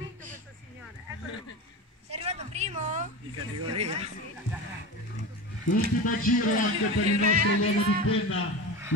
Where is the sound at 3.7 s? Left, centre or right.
Centre.